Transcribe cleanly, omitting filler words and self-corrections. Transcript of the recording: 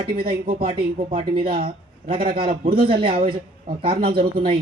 Party మీద ఇంకో party, ఇంకో పార్టీ మీద రకరకాల బురద జల్లే కారణాలు జరుగుతున్నాయి.